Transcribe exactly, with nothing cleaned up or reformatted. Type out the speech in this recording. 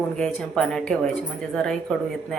धुवून घ्यायचे आणि पाण्यात ठेवायचे, म्हणजे जराही कडू येत नाही.